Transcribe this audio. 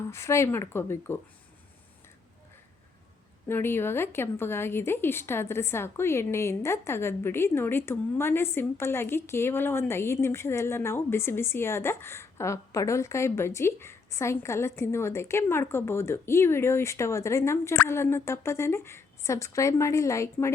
Fry ಮಾಡ್ಕೋಬೇಕು. ನೋಡಿ, ಇವಾಗ ಕೆಂಪಗಾಗಿದೆ. ಇಷ್ಟಾದರೆ ಸಾಕು, ಎಣ್ಣೆಯಿಂದ ತೆಗೆದ್ಬಿಡಿ. ನೋಡಿ, ತುಂಬಾ ಸಿಂಪಲ್ಲಾಗಿ ಕೇವಲ ಒಂದು 5 ನಿಮಿಷದೆಲ್ಲ ನಾವು ಬಿಸಿ ಬಿಸಿಯಾದ ಪಡೋಲ್ಕಾಯಿ ಬಜ್ಜಿ ಸಾಯಂಕಾಲ ತಿನ್ನುವುದಕ್ಕೆ ಮಾಡ್ಕೋಬೋದು. ಈ ವಿಡಿಯೋ ಇಷ್ಟವಾದರೆ ನಮ್ಮ ಚಾನಲನ್ನು ತಪ್ಪದೇ ಸಬ್ಸ್ಕ್ರೈಬ್ ಮಾಡಿ, ಲೈಕ್ ಮಾಡಿ.